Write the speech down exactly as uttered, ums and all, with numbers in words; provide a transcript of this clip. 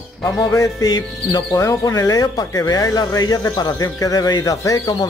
Vamos a ver si nos podemos poner lejos para que veáis la rejilla de separación que debéis de hacer, cómo